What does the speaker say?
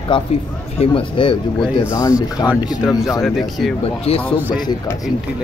काफ़ी फेमस है, जो बोलते हैं रांड घाट की तरफ जा रहे हैं, देखिए बच्चे सो बसे काशी। एंट्री।